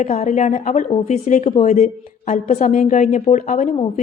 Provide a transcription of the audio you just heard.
കാറിലാണ് അവൾ ഓഫീസിലേക്ക് പോയത്. അല്പസമയം കഴിഞ്ഞപ്പോൾ അവനും.